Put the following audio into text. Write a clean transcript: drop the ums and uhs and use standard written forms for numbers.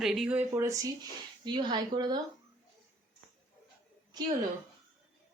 Ready হয়ে পড়েছি। Rio, high করে দাও। কি হলো?